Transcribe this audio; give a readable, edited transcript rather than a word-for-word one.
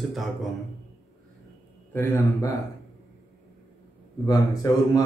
தாக்குவாங்க. தெரியுதா நண்பா? இது பாருங்க, செவுருமா.